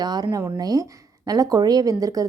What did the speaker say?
ஆறின உடனே நல்லா குழைய வெந்திருக்கிறது.